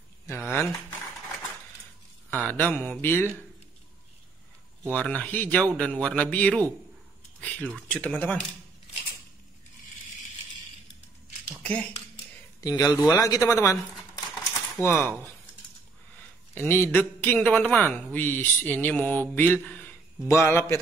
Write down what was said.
Dan ada mobil warna hijau dan warna biru. Wih, lucu teman-teman. Oke, tinggal dua lagi teman-teman. Wow, ini The King teman-teman. Wih, ini mobil balap ya.